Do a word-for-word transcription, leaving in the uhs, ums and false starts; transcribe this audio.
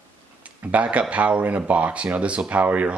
Backup power in a box. You know, this will power your